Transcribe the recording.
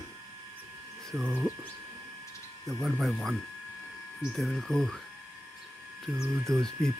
So the one by one, they will go to those people.